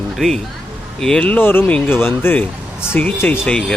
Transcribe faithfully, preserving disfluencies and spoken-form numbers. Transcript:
இன்றி எல்லோரும் இங்கு வந்து சிகிச்சை செய்கிறார்.